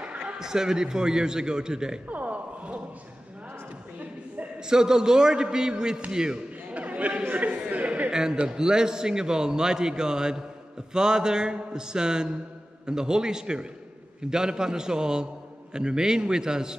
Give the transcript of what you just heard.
74 years ago today. Oh, just a baby. So the Lord be with you. And the blessing of Almighty God, the Father, the Son, and the Holy Spirit come down upon us all and remain with us.